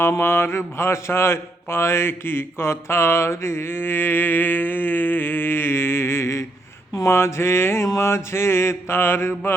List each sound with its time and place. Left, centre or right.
0.2 s mantra: left